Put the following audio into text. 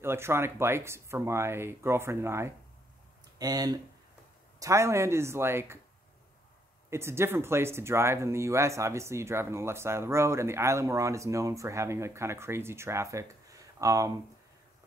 Electronic bikes for my girlfriend and I. And Thailand is like, it's a different place to drive than the US. Obviously, you drive on the left side of the road, and the island we're on is known for having like kind of crazy traffic.